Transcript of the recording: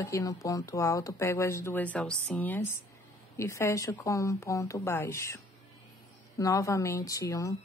Aqui no ponto alto, pego as duas alcinhas e fecho com um ponto baixo. Novamente um.